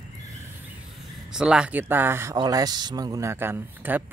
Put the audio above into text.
Setelah kita oles menggunakan